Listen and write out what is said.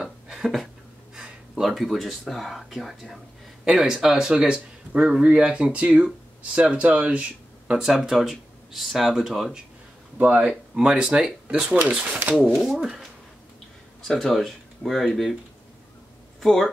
A lot of people are just, oh, god damn it. Anyways, so guys, we're reacting to Sabotage, not Sabotage, Sabotage by Midas Night. This one is for Sabotage. Where are you, baby? For